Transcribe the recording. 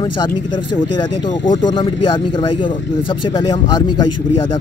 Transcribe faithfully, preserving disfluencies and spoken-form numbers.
Army की तरफ से होते रहते हैं, तो और टूर्नामेंट भी आर्मी करवाएगी और सबसे पहले हम आर्मी का ही शुक्रिया अदा।